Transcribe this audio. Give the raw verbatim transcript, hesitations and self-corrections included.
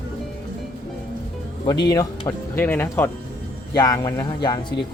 body เนาะถอดเขาเรียกอะไรนะถอด ยางมันนะฮะยางซิลิโ